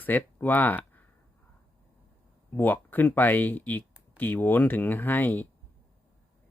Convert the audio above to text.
เซตว่า บวกขึ้นไปอีกกี่โวลต์ถึงให้